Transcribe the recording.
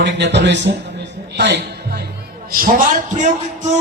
অনেক নেতা রয়েছে, তাই সবার প্রিয় কিন্তু।